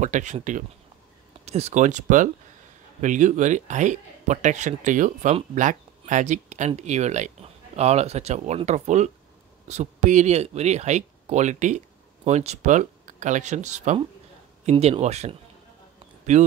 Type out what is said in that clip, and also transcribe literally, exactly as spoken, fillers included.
Protection to you. This conch pearl will give very high protection to you from black magic and evil eye. All such a wonderful, superior, very high quality conch pearl collections from Indian Ocean. Pure.